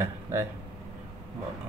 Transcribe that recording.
Đây.